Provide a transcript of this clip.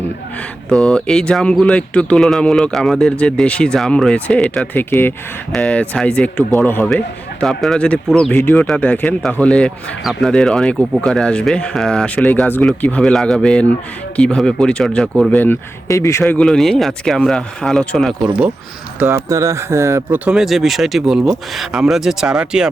তো এই জামগুলো একটু তুলনামূলক আমাদের যে দেশি জাম রয়েছে এটা থেকে সাইজে একটু বড় হবে। তো আপনারা যদি পুরো ভিডিওটা দেখেন তাহলে আপনাদের অনেক উপকারে আসবে। আসলে এই গাছগুলো কিভাবে লাগাবেন, কিভাবে পরিচর্যা করবেন, এই বিষয়গুলো নিয়েই আজকে আমরা আলোচনা করব। তো আপনারা প্রথমে যে বিষয়টি বলবো, আমরা যে চারাটি